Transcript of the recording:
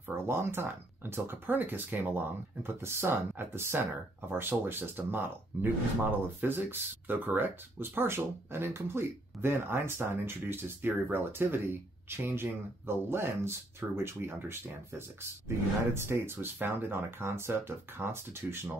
For a long time, until Copernicus came along and put the sun at the center of our solar system model. Newton's model of physics, though correct, was partial and incomplete. Then Einstein introduced his theory of relativity, changing the lens through which we understand physics. The United States was founded on a concept of constitutional